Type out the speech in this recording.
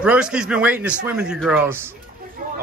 Broski's been waiting to swim with you girls.